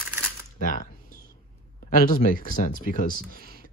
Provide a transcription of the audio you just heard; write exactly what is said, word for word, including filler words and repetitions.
that. And it does make sense because